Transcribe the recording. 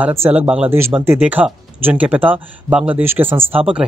भारत से अलग बांग्लादेश बनते देखा, जिनके पिता बांग्लादेश के संस्थापक रहे।